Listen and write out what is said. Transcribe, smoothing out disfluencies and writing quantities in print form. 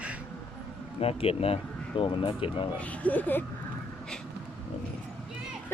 น่าเกลียดนะ ตัวมันน่าเกลียดมากเลย